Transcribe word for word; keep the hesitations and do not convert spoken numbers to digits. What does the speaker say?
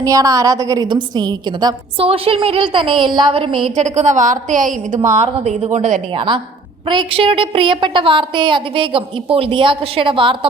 തന്നെയാണ് ആരാധകർ ഇതും സ്നേഹിക്കുന്നത്. സോഷ്യൽ മീഡിയയിൽ തന്നെ എല്ലാവരും ഏറ്റെടുക്കുന്ന വാർത്തയായും ഇത് മാറുന്നത് ഇതുകൊണ്ട് തന്നെയാണ്. പ്രേക്ഷകരുടെ പ്രിയപ്പെട്ട വാർത്തയായി അതിവേഗം ഇപ്പോൾ ദിയാകൃഷ്ണയുടെ വാർത്ത.